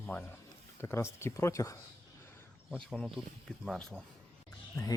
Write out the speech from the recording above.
Нормально. Тут якраз такий протяг. Ось воно тут і підмерзло.